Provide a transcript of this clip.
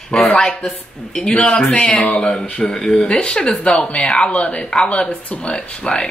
Right. It's like this, you know what I'm saying? And all that and shit, yeah. This shit is dope, man. I love it. I love this too much. Like,